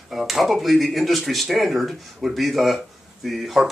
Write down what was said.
Probably the industry standard would be the